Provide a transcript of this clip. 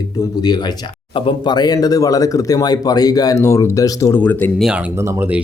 ഏറ്റവും പുതിയ കാഴ്ച. അപ്പം പറയേണ്ടത് വളരെ കൃത്യമായി പറയുക എന്നൊരു ഉദ്ദേശത്തോടു കൂടി തന്നെയാണ് ഇന്ന് നമ്മൾ.